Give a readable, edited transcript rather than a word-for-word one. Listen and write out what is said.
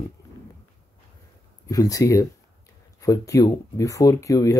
If you'll see here, for Q, before Q we